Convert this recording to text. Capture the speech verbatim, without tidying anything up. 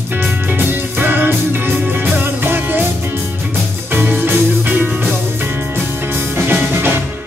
He found you really kinda like it. Crazy little thing called.